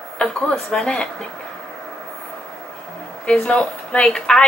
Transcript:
Of course, Vonette. There's no, like, I